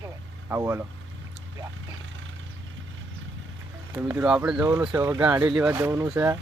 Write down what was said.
આવો હાલો. તો મિત્રો, આપણે જવાનું છે હવે ગાડી લેવા જવાનું છે.